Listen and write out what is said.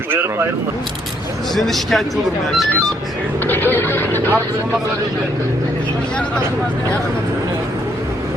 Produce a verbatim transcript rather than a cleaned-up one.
Uyarıp ayrılmadı. Sizin de şikayetçi olurum yani çıkıyorsunuz. Harbi sonuna kadar ilgilenin.